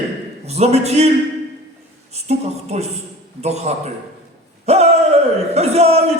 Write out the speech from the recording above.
В заметіль стука хтось до хати. Ей, хазяїн!